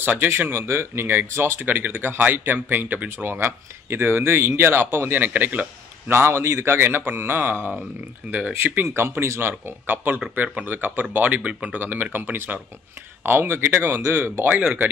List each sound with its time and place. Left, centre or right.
0.4 s speech: right
6.0 s speech: right
8.2 s speech: right
8.6 s speech: right